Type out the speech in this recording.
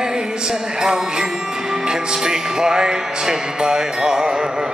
Amazing how you can speak right to my heart.